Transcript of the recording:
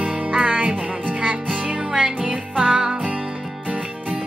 I won't catch you when you fall.